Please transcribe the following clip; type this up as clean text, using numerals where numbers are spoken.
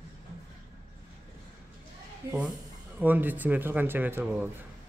10 дециметр канча метр болот?